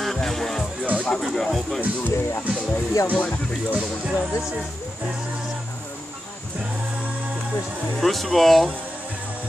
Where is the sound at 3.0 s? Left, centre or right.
Left.